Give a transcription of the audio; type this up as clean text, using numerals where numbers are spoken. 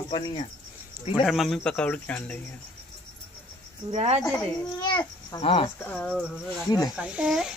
पनिया। उधर मम्मी पकौड़ी छान रही है। हाँ, पी ले।